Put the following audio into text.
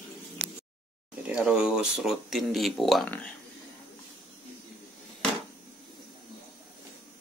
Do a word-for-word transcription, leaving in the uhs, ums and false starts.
Jadi harus rutin dibuang.